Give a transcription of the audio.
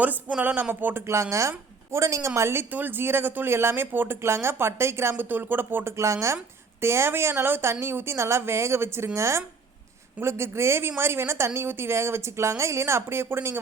ஒரு ஸ்பூன் அளவு நம்ம போட்டுக்கலாங்க. கூட நீங்கள் மல்லித்தூள், ஜீரகத்தூள் எல்லாமே போட்டுக்கலாங்க. பட்டை கிராம்பு தூள் கூட போட்டுக்கலாங்க. தேவையான அளவு தண்ணி ஊற்றி நல்லா வேக வச்சுருங்க. உங்களுக்கு கிரேவி மாதிரி வேணால் தண்ணி ஊற்றி வேக வச்சுக்கலாங்க. இல்லைன்னா அப்படியே கூட நீங்கள்.